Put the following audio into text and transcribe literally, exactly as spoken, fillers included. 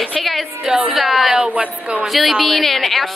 Hey guys, this is uh, what's going Jilly Bean and Ash.